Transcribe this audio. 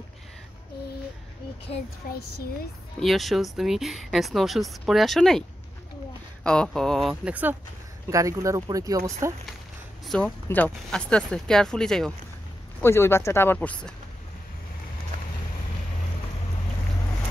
Because my shoes. Your shoes, তুমি snow shoes পরে আসো নাই? Yeah. ওহো, দেখছো গাড়িগুলোর উপরে কি অবস্থা। সো যাও আস্তে আস্তে, কেয়ারফুলি যাইও। ওই যে ওই বাচ্চাটা আবার পড়ছে।